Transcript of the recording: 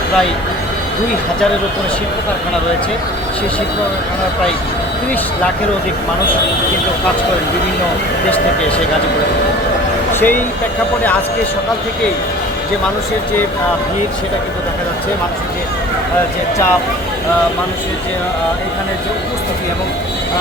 প্রায় 2000-এর উপরে শিল্প কারখানা রয়েছে। সেই শিল্প কারখানার প্রায় 30 লাখেরও অধিক মানুষ কিন্তু কাজ করেন বিভিন্ন দেশ থেকে এসে গাজীপুরে। সেই প্রেক্ষাপটে আজকে সকাল থেকেই যে মানুষের যে ভিড় সেটা কিন্তু দেখা যাচ্ছে। মানুষের যে চাপ, মানুষের যে এখানে যে উপস্থিতি এবং